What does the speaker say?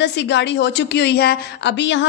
सी गाढ़ी हो चुकी हुई है। अभी यहाँ।